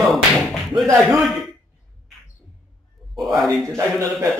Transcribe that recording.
Nos ajude! Pô, Arlindo, você tá ajudando o